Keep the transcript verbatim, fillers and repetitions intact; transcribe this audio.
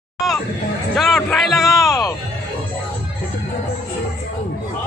चलो ट्राई लगाओ।